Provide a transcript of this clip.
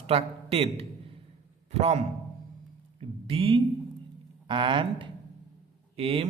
Constructed from D and M.